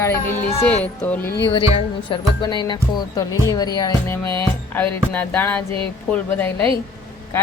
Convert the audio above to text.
લીલી છે તો લીલી વરિયાળીનું શરબત બનાવી નાખું. તો લીલી વરિયાળીને મેં આવી રીતના દાણા જે ફૂલ બધા લઈ.